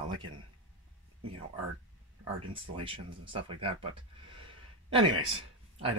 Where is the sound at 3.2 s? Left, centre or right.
Centre.